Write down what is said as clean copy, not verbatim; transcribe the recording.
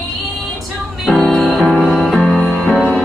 To me.